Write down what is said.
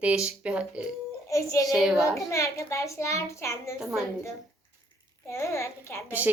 Değişik bir şey var. Bakın arkadaşlar, kendim Değil mi anneciğim? sürdüm. Değil mi? Hadi kendim. Bir şey.